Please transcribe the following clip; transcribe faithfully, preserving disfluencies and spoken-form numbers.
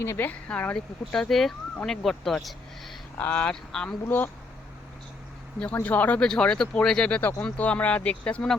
নেবে। আর আমাদের পুকুরটাতে অনেক গর্ত আছে, আর আমগুলো যখন ঝড় হবে, ঝড়ে তো পড়ে যাবে, তখন তো আমরা দেখতে আসবো না।